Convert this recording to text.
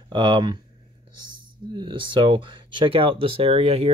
So check out this area here.